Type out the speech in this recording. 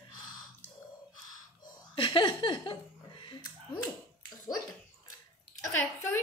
It's good. Okay, so we